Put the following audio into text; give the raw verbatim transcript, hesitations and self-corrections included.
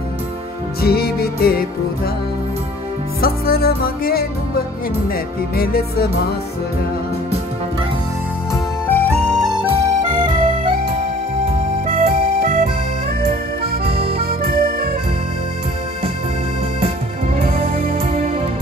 ජීවිතේ පුරා සසර මගේ නුඹ එන්නේ නැති මෙලෙස මා සොයා.